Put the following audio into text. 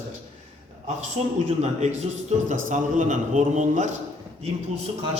Akson ucundan egzositozla salgılanan hormonlar impulsu karşı